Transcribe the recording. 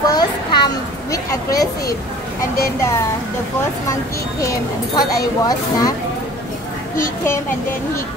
First come with aggressive, and then the first monkey came because I was นะ He came and then he.